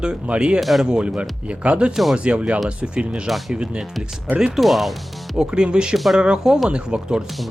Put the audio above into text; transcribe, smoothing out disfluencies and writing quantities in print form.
Марія Ервольвер, яка до цього з'являлась у фільмі жахів від Netflix «Ритуал». Окрім вище перерахованих, в акторському